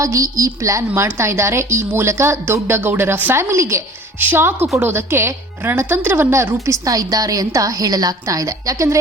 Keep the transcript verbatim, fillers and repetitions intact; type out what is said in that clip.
ಈ ಪ್ಲಾನ್ ಮಾಡ್ತಾ ಇದ್ದಾರೆ. ಈ ಮೂಲಕ ದೊಡ್ಡಗೌಡರ ಫ್ಯಾಮಿಲಿಗೆ ಶಾಕ್ ಕೊಡೋದಕ್ಕೆ ರಣತಂತ್ರವನ್ನ ರೂಪಿಸ್ತಾ ಇದ್ದಾರೆ ಅಂತ ಹೇಳಲಾಗ್ತಾ ಇದೆ. ಯಾಕೆಂದ್ರೆ.